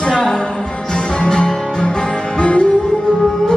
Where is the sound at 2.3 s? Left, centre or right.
Left.